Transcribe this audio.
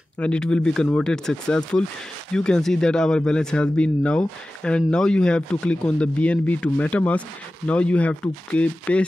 and it will be converted successful. You can see that our balance has been now, and now you have to click on the BNB to MetaMask. Now you have to paste.